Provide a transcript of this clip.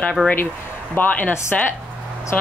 I've already bought in a set. So